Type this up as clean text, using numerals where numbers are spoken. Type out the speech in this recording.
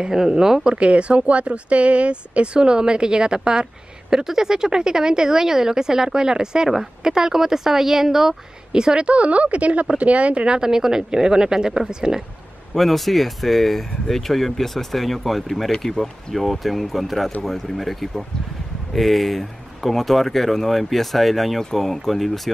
¿No? Porque son cuatro ustedes, es uno nomás el que llega a tapar, pero tú te has hecho prácticamente dueño de lo que es el arco de la reserva. ¿Qué tal? ¿Cómo te estaba yendo? Y sobre todo, ¿no? Que tienes la oportunidad de entrenar también con el plantel profesional. Bueno, sí, de hecho yo empiezo este año con el primer equipo. Yo tengo un contrato con el primer equipo. Como todo arquero, ¿no? Empieza el año con la ilusión.